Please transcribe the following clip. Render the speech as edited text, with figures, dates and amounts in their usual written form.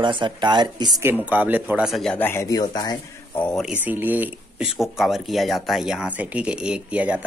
थोड़ा सा टायर इसके मुकाबले थोड़ा सा ज़्यादा हैवी होता है और इसीलिए इसको कवर किया जाता है यहाँ से, ठीक है। एक दिया जाता।